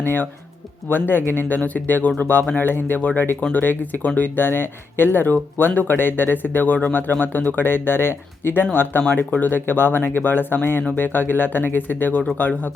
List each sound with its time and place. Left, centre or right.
0.0 s speech: left